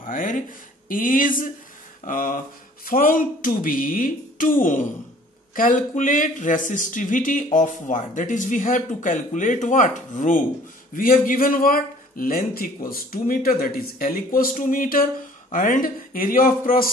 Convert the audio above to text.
Wire is found to be 2 ohm. Calculate resistivity of wire. That is, we have to calculate what? Rho. We have given what? Length equals 2 meter, that is L equals 2 meter, and area of cross